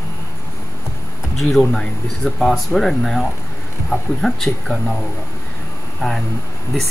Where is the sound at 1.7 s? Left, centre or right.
Centre.